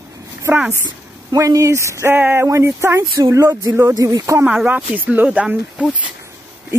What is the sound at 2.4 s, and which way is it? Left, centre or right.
Speech, right.